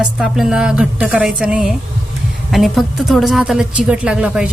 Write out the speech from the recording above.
जास्त आपल्याला घट्ट करायचं नाही आहे आणि फक्त थोडंसं हाताला चिकट लागला पाहिजे.